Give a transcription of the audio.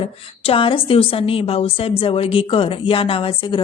4च दिवसांनी भाऊसाहेब जवळगीकर या नावाचे.